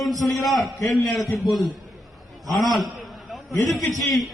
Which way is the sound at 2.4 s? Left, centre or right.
Centre.